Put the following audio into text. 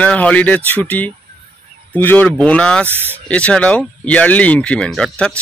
Holiday ছুটি, পুজোর bonus, এছাড়াও ইয়ারলি ইনক্রিমেন্ট, অর্থাৎ।